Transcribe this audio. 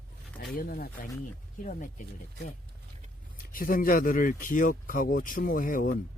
あれ世の中に広めてくれて。 희생자들을 기억하고 추모해온.